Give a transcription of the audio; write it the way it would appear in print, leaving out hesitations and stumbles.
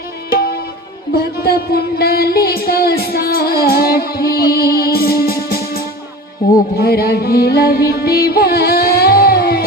भक्त पुंडलिकासाठी उभं राहिला विटेवर.